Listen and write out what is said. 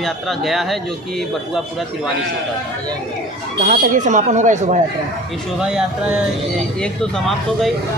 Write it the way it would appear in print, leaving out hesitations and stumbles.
यात्रा गया है जो कि बटुआपुरा तिरवानी से होता था। कहाँ तक ये समापन होगा ये शोभा यात्रा? ये शोभा यात्रा एक तो समाप्त हो गई।